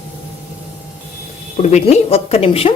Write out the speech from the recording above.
ఇప్పుడు వీటిని ఒక్క నిమిషం.